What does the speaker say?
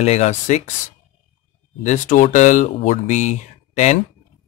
मिलेगा 6, this total would be 10।